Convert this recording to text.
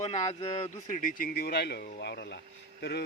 पण आज दुसरी डिचिंग देऊ राहिलो वावराला तर.